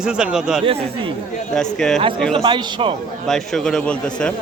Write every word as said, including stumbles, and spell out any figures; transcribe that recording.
বেচেছেন কত আজকে? আজকে এগুলো বাইশশো বাইশশো করে বলতেছে।